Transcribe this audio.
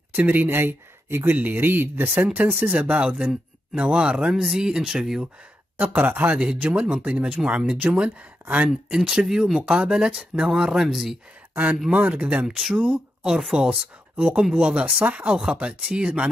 تمرين A يقول لي read the sentences about the نوال رمزي interview. اقرأ هذه الجمل، منطيني مجموعة من الجمل عن interview، مقابلة نوال رمزي، and mark them true or false، وقم بوضع صح أو خطأ. T.